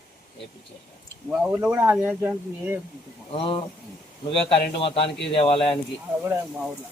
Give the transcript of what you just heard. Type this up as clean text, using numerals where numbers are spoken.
వేయించేసా. మా ఊర్లో కూడా ఆంజనేయ స్వామికి నేనే వేయించుకున్నాను. నువ్వే కరెంటు మొత్తానికి దేవాలయానికి. ఆడ కూడా మా ఊర్లో.